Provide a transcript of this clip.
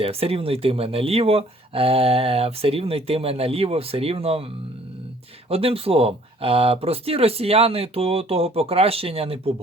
Все рівно йтиме наліво, все рівно йтиме наліво, все рівно. Одним словом, прості росіяни того покращення не побачать.